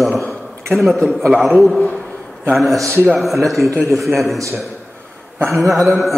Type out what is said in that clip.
كلمة العروض يعني السلع التي يتاجر فيها الإنسان. نحن نعلم.